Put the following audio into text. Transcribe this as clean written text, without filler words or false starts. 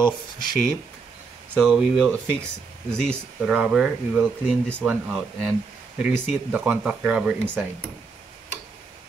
Off shape. So we will fix this rubber. We will clean this one out and reseat the contact rubber inside.